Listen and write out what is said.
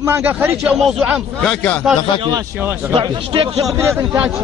مانگە خەریکی ئەو مەوزوعەم. کاکە شتێک بدرێتن کاک.